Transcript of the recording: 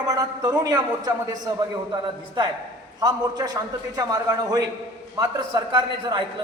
प्रमाणात तरुण या मोर्चामध्ये सहभागी होताना दिसत आहेत. हा मोर्चा शांततेच्या मार्गाने होईल, मात्र सरकारने जर ऐकलं.